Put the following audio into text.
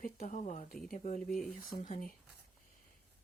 Sepet daha vardı. Yine böyle bir yazın hani.